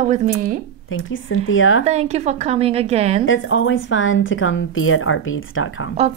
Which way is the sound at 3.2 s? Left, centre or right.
Left.